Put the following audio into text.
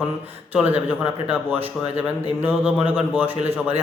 চলে যাবে, যখন আপনি একটা বয়স্ক হয়ে যাবেন। এমনিও তো মনে করেন বয়স হলে সবারই।